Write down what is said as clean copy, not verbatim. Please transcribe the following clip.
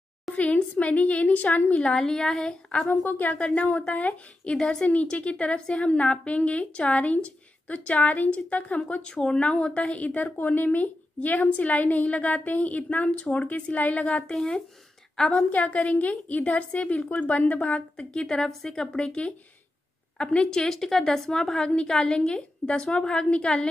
Friends, मैंने ये निशान मिला लिया है। अब हमको क्या करना होता है, इधर से नीचे की तरफ से हम नापेंगे 4 इंच, तो 4 इंच तक हमको छोड़ना होता है इधर कोने में। ये हम सिलाई नहीं लगाते हैं, इतना हम छोड़ के सिलाई लगाते हैं। अब हम क्या करेंगे, इधर से बिल्कुल बंद भाग की तरफ से कपड़े के अपने चेस्ट का 10वां भाग निकालेंगे। 10वां भाग निकालने।